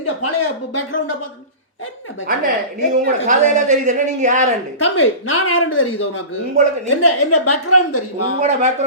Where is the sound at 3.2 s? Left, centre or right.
Right.